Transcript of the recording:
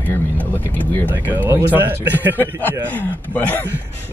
Hear me and they'll look at me weird, like, what was that? Yeah. But.